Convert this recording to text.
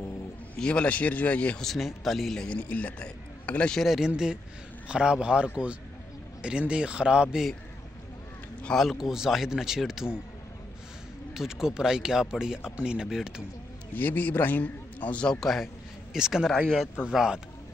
ये वाला शेर जो है ये हुस्न तालील है, यानी इल्लत है। अगला शेर है रिंद ख़राब हार को, रिंद ख़राब हाल को ज़ाहिद न छेड़ तूँ, तुझको पराई क्या पड़ी अपनी नबेड़ तूँ। ये भी इब्राहिम ज़ौक़ का है। इसके अंदर आई है तज़ाद।